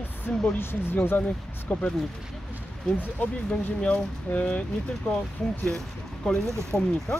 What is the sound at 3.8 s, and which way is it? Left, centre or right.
Speech, left.